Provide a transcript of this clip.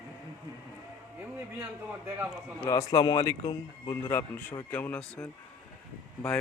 এমনি বিয়ান তোমাকে দেখা পাচ্ছ না। হ্যালো, আসসালামু আলাইকুম বন্ধুরা, আপনারা সবাই কেমন আছেন? ভাই।